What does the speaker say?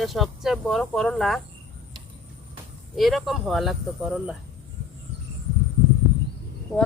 সবচেয়ে বড় করলা, এরকম হওয়া লাগতো করলা।